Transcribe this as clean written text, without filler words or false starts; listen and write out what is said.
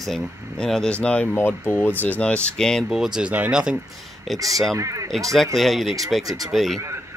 You know, there's no mod boards, there's no scan boards, there's no nothing. It's exactly how you'd expect it to be.